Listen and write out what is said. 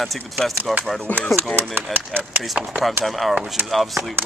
I take the plastic off right away. It's going in at Facebook's primetime hour, which is obviously.